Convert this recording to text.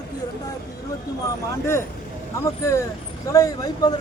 2023ஆம் ஆண்டு நமக்கு சிலை வைப்பதற்கு.